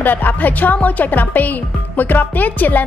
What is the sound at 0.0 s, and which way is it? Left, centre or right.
A woman's voice, left.